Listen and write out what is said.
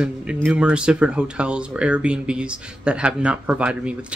In numerous different hotels or Airbnbs that have not provided me with